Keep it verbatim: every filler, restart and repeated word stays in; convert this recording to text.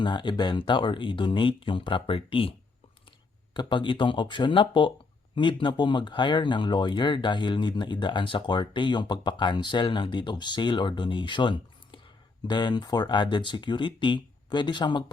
Na ibenta or i-donate yung property. Kapag itong option na po, need na po mag-hire ng lawyer dahil need na idaan sa korte yung pagpa-cancel ng deed of sale or donation. Then for added security, pwede siyang magpa